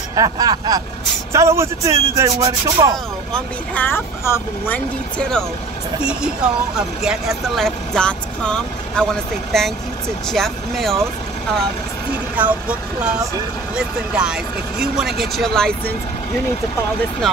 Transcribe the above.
Tell her what you did today, Wendy. Come on. So, on behalf of Wendy Tittle, CEO of GetSLF.com, I want to say thank you to Jeff Mills of CDL Book Club. Listen, guys, if you want to get your license, you need to call this number.